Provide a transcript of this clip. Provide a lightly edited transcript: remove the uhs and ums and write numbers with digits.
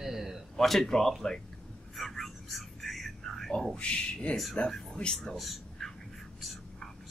Watch it drop like. The realms of day and night. Oh shit, that voice though.